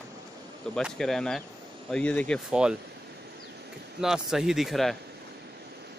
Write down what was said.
तो बच के रहना है। और ये देखिए फॉल कितना सही दिख रहा है।